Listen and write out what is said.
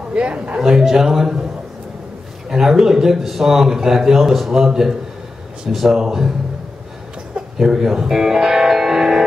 Yeah. Ladies and gentlemen. And I really dig the song. In fact, Elvis loved it. And so, here we go.